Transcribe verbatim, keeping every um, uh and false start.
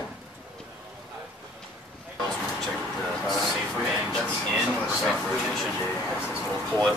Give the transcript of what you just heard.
Check the safe range in, safe rotation. We'll pull it.